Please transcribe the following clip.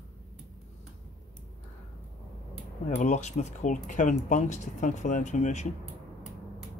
I have a locksmith called Kevin Banks to thank for that information.